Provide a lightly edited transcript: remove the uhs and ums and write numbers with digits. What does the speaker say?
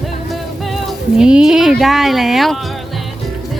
นี่ได้แล้ว